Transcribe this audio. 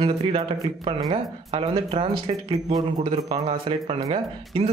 இந்த 3 டாட்டை கிளிக் பண்ணுங்கள். அதில் வந்து டிரான்ஸ்லேட் கிளிக் போர்டுன்னு கொடுத்துருப்பாங்க, அதை செலக்ட் பண்ணுங்கள். இந்த